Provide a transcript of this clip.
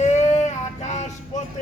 আকাশ পথে।